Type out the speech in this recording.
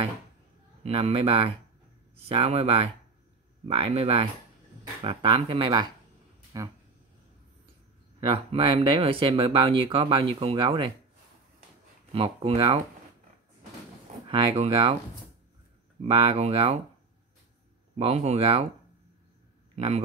5 máy bay, 6 máy bay, 7 máy bay và 8 cái máy bay. Rồi mấy em đếm thử xem bao nhiêu, có bao nhiêu con gấu đây. Một con gấu, hai con gấu, ba con gấu, bốn con gấu, năm.